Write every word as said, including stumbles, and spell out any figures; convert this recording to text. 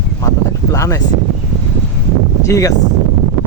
মাথাতে একটা প্ল্যান আছে। ঠিক আছে।